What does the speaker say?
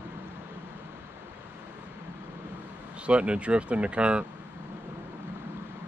Just letting it drift in the current.